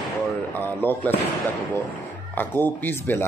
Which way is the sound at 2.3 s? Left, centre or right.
Left.